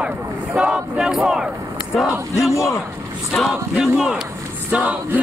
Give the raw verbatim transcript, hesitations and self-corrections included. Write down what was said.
Stop the war! Stop the war! Stop the war! Stop the